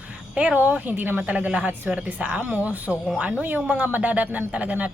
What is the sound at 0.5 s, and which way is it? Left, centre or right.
Speech, right.